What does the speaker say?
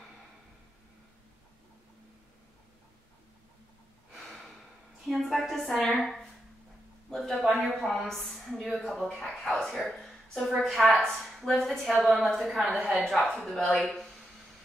Hands back to center. Lift up on your palms and do a couple of cat-cows here. So for cat, lift the tailbone, lift the crown of the head, drop through the belly.